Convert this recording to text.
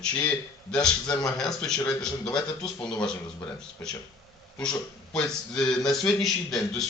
Чи Держземагентство, чи райдержзем. Давайте тут з повноваженням розберемося спочатку. Тому що на сьогоднішній день до